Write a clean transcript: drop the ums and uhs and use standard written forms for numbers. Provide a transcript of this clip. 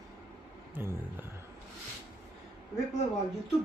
Я не знаю. Випливав Ютуб.